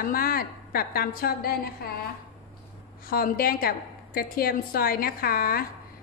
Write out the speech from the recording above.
มารถปรับตามชอบได้นะคะ หอมแดงกับกระเทียมซอยนะคะ